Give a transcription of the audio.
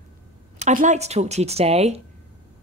I'd like to talk to you today.